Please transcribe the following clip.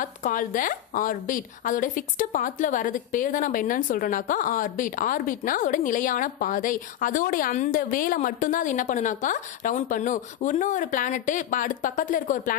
Call the orbit. அதோட fixed பாத்தில் வரதுக்கு பேர் தான் நம்ம என்னன்னு சொல்றோம்னாக்கா ஆர்பிட். ஆர்பிட்னா அதோட நிலையான பாதை. அதோட அந்த வேலை மட்டும்தான் அது என்ன பண்ணுனாக்கா ரவுண்ட் பண்ணும். இன்னொரு பிளானட்டு அடுத்து பக்கத்தில் இருக்க ஒரு பிளானட்.